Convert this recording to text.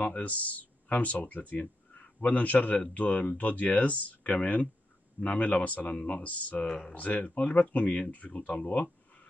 ناقص 35. وبدنا نشرق ال do dièse كمان، بنعملها مثلا ناقص زائد، اللي بدكم اياه أنتم فيكم تعملوها.